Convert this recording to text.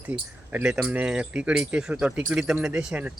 એટલે તમને એક ટીકડી કહેશો તો ટીકડી તમને દેશે અને.